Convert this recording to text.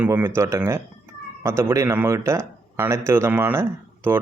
பூமி தோட்டங்க. மற்றபடி நம்மக்கிட்ட அனைத்து விதமான.